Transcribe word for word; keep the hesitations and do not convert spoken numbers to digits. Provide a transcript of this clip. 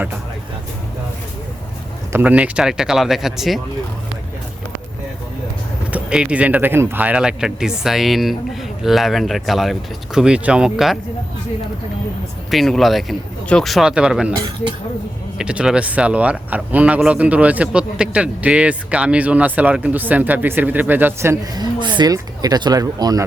তো আমরা নেক্সট আরেকটা কালার দেখাচ্ছি। তো এই ডিজাইনটা দেখেন, ভাইরাল একটা ডিজাইন, ল্যাভেন্ডার কালারের ভিতরে খুবই চমৎকার। প্রিন্টগুলো দেখেন, চোখ সরাতে পারবেন না। এটা চলে যাবে সালোয়ার, আর ওড়নাগুলো কিন্তু রয়েছে। প্রত্যেকটা ড্রেস, কামিজ, ওড়না, সালোয়ার কিন্তু সেম ফ্যাব্রিক্সের ভিতরে পেয়ে যাচ্ছেন, সিল্ক। এটা চলে আসবে ওড়না।